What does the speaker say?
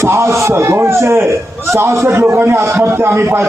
266 लोकांनी आत्महत्या आम्ही पाहिजे.